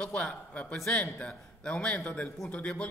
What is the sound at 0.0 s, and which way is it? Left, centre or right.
A man's voice, centre.